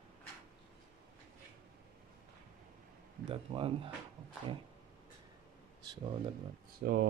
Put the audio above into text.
That one, okay. So that one. So.